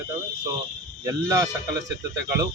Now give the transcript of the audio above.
ಇದ್ದಾವೆ. ಸೊ ಎಲ್ಲ ಸಕಲ ಸಿದ್ಧತೆಗಳು.